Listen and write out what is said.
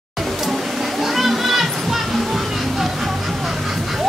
Una más, guacamole, por favor.